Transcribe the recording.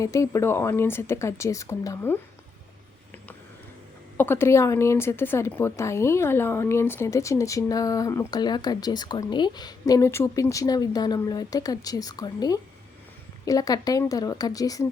అయితే ఇప్పుడు ఆనియన్స్ అయితే కట్ చేసుకుందాము. ఒక 3 ఆనియన్స్ అయితే సరిపోతాయి. అలా ఆనియన్స్ని అయితే చిన్న చిన్న ముక్కలుగా కట్ చేసుకోండి. నేను చూపించిన విధానంలో అయితే కట్ చేసుకోండి. ఇలా కట్ అయిన తర్వాత, కట్ చేసిన.